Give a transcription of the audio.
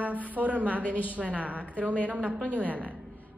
Forma vymyšlená, kterou my jenom naplňujeme.